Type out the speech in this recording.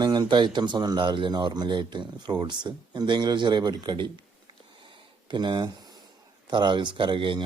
ഇങ്ങനത്തെ ഐറ്റംസ് ഒന്നും ഉണ്ടാവില്ല. നോർമലായിട്ട് ഫ്രൂട്ട്സ്, എന്തെങ്കിലും ഒരു ചെറിയ പൊരിക്കടി, പിന്നെ തറാവീഹ് നിസ്കാരം കഴിഞ്ഞ്.